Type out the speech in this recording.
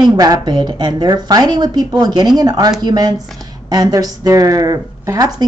Rapid, and they're fighting with people and getting in arguments, and they're perhaps